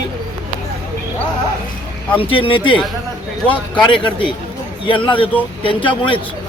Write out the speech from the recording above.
आमचे नेते व कार्यकर्ते यांना देतो, त्यांच्यामुळेच.